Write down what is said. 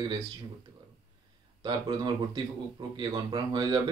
Registration করতে পারো। তারপরে তোমার ভর্তি প্রক্রিয়া কনফার্ম হয়ে যাবে।